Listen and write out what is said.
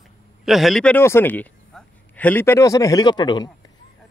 এই হেলিপেডো আছে নেকি? হেলিপেডো আছে নে? হেলিকপ্টাৰ দেখোন।